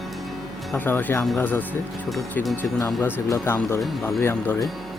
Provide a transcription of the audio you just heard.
পাশাপাশি আম গাছ আছে, ছোট চিকন চিকন আম গাছ, এগুলোতে আম ধরে, ভালোই আম ধরে।